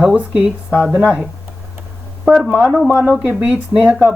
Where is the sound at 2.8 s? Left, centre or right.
Right.